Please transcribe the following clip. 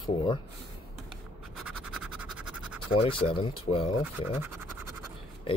4, 27, 12, yeah.